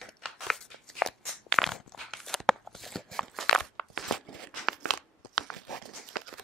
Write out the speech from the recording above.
(no speech)